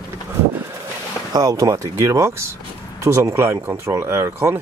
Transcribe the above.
Automatic gearbox, 2-zone climate control aircon,